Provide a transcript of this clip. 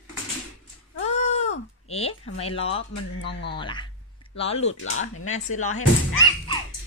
โอ้เอ๊ะทำไมล้อมันงองอล่ะ ล้อหลุดเหรอเดี๋ยวแม่ซื้อล้อให้ใหม่นะ